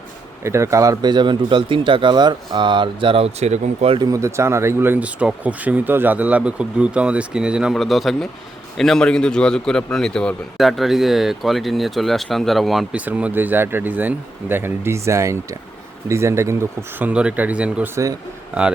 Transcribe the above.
এটার কালার পেয়ে যাবেন টোটাল তিনটা কালার। আর যারা হচ্ছে এরকম কোয়ালিটির মধ্যে চান, আর এগুলো কিন্তু স্টক খুব সীমিত, যাদের লাগবে খুব দ্রুত আমাদের স্ক্রিনে যে নাম্বারটা দেওয়া থাকবে এই নাম্বারে কিন্তু যোগাযোগ করে আপনারা নিতে পারবেন। একটা কোয়ালিটি নিয়ে চলে আসলাম, যারা ওয়ান পিসের মধ্যে যে একটা ডিজাইন দেখেন, ডিজাইনটা কিন্তু খুব সুন্দর একটা ডিজাইন করছে। আর